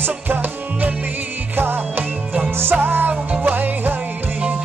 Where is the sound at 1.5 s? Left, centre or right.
Right.